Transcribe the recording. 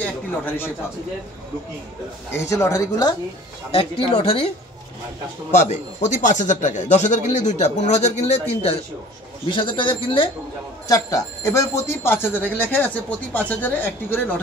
একটি লটারি সে পাবে। এই হচ্ছে লটারিগুলা, একটি লটারি পাবে প্রতি 5,000 টাকায়। 10,000 কিনলে দুইটা, 15,000 কিনলে তিনটা, 20,000 টাকার কিনলে চারটা। এভাবে প্রতি 5,000 টাকা লেখাই আছে, প্রতি 5,000-এ একটি করে লটারি।